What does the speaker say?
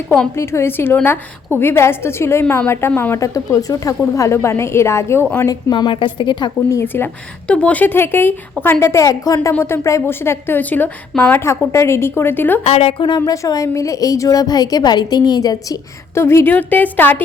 Complete হয়েছিল না, খুবই ব্যস্ত ছিল এই মামাটা। মামাটা তো প্রচুর ঠাকুর ভালো বানায়, এর আগেও অনেক মামার কাছ থেকে ঠাকুর নিয়েছিলাম। তো বসে থেকেই ওখানটাতে 1 ঘন্টা মতন প্রায় বসে থাকতে হয়েছিল। মামা ঠাকুরটা রেডি করে দিল। আর এখন আমরা সবাই মিলে এই জোড়া ভাইকে বাড়িতে নিয়ে যাচ্ছি। তো ভিডিওতে স্টার্টিং।